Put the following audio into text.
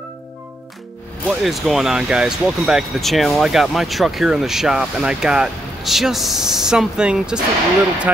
What is going on, guys? Welcome back to the channel. I got my truck here in the shop and I got just something, just a little tiny